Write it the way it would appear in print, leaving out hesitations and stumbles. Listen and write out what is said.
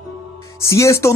Si esto